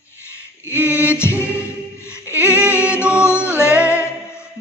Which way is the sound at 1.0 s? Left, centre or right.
Left.